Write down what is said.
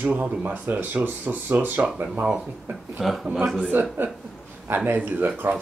How to master so short the mouth. Huh? Master, yeah. Unless it's a cross.